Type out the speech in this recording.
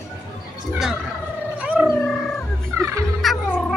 Sit down.